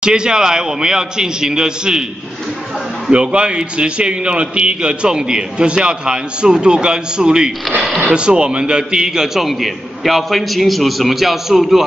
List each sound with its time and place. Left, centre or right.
0.0 s a man's voice: centre
3.1 s a man's voice: right; by 11.8 s centre